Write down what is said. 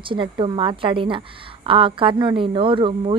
నచ్చినట్టు మాట్లాడిన ఆ కర్ణుని నోరు.